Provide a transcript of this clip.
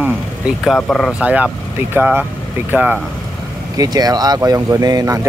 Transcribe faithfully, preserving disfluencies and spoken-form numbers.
Tiga per sayap, tiga, tiga. Iki C L A kaya nggone Nanda.